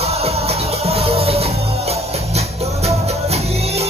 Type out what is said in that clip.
(no speech)